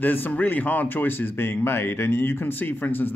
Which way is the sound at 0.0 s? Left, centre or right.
Left.